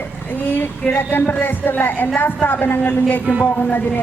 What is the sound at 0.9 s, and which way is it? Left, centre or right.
A woman's voice, left.